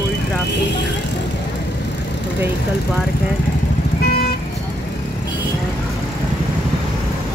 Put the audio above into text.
Full traffic, vehicle park है।